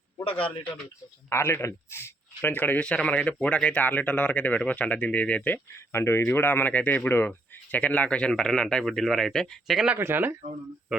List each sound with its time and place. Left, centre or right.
0.3 s a man's voice: left
1.3 s a man's voice: left
5.9 s speech: left; by 9.7 s centre
9.7 s speech: centre
10.0 s speech: right